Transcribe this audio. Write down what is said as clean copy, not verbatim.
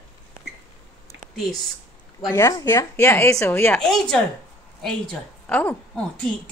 This. What is Ja, ezel, ja. Ezel. Ezel. Oh. Oh, die.